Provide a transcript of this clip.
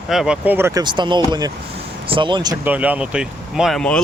Ева коврики встановлені, салончик доглянутий. Маємо.